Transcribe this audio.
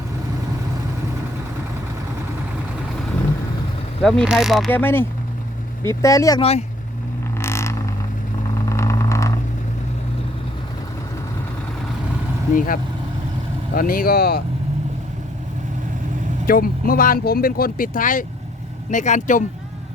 แล้วมีใครบอกแกไหมนี่ บีบแต่เรียกหน่อย นี่ครับ ตอนนี้ก็ จม เมื่อวานผมเป็นคนปิดท้ายในการจม